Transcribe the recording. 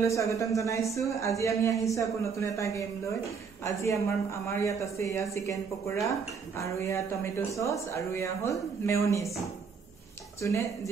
স্বাগতম জনাইছো। আজি আমি আহিছো আকৌ নতুন এটা গেম লৈ। আজি আমাৰ ইয়াত আছে এয়া চিকেন পকোৰা আৰু এয়া টমেট' চচ আৰু এয়া হ'ল মেয়নিজ। যোনে।